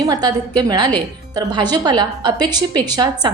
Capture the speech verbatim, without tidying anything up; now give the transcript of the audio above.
मताधिक्य मिळाले, तर भाजपाला अपेक्षेपेक्षा चांगले.